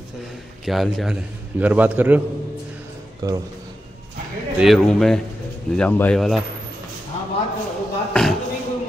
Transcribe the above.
क्या हाल चाल है? घर बात कर रहे हो? करो। तो ये रूम है निजाम भाई वाला।